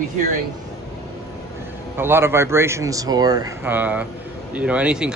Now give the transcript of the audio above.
Hearing a lot of vibrations or you know, anything.